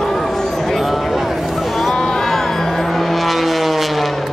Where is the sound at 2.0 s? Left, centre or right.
Centre.